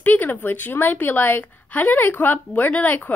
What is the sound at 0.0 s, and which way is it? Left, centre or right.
A woman's voice, left.